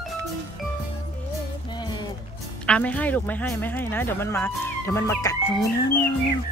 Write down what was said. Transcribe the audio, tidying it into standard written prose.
อ่ะไม่ให้ลูกไม่ให้ไม่ให้นะเดี๋ยวมันมากัดมือนะไม่เอาไม่เอา